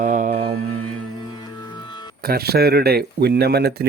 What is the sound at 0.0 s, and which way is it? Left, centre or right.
Mantra, right.